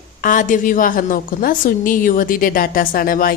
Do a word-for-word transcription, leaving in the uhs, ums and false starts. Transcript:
ആദ്യ വിവാഹം നോക്കുന്ന സുന്നി യുവതിയുടെ ഡാറ്റാസാണ്.